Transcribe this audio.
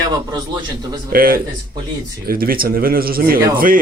Заява про злочин, то ви звертаєтесь в поліцію. Дивіться, ви не зрозуміли. Заява. Ви